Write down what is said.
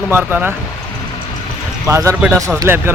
मारताना बाजारपेठा सजल्या आहेत. कारण.